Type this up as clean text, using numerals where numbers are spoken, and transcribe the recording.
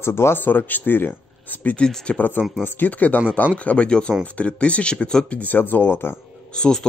2244. С 50% скидкой данный танк обойдется вам в 3550 золота. Су-100.